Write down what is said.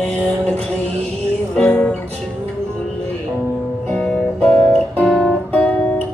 To Cleveland to the lake.